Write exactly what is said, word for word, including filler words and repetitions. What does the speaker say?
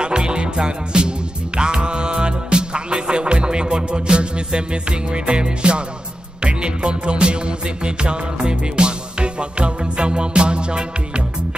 A militant youth, Lord. Come me say when me go to church, me say me sing redemption. When it come to music, me chant everyone. Upa Clarence and one band champion.